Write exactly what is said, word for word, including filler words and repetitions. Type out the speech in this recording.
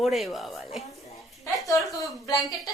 ওরে বাবালে। হ্যাঁ, তোর ব্ল্যাঙ্কেটটা।